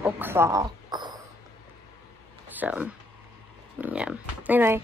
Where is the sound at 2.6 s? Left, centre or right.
Centre.